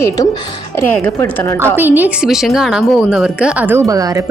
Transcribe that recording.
രേഖപ്പെടുത്തണം. അപ്പോൾ ഇനി എക്സിബിഷൻ കാണാൻ പോകുന്നവർക്ക് അത് ഉപകാരപ്പെടും.